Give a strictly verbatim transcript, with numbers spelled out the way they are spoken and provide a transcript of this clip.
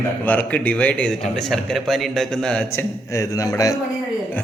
Work divide ചെയ്തിട്ടുണ്ട്. ശർക്കരപ്പാനി ഉണ്ടാക്കുന്ന അച്ഛൻ, ഇത് നമ്മുടെ.